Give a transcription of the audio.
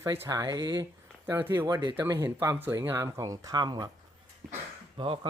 ไฟฉายเจ้าหน้าที่ว่าเดี๋ยวจะไม่เห็นความสวยงามของถ้ำครับ เพราะข้าง